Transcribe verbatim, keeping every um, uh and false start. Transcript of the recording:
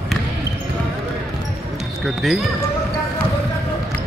It's good D.